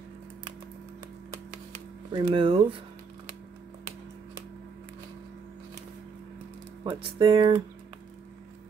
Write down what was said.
Remove what's there.